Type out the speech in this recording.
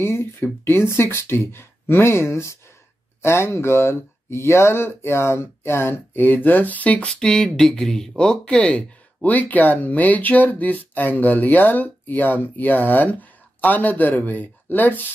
15, 60 means angle LMN is 60 degree. Okay, we can measure this angle LMN another way. Let's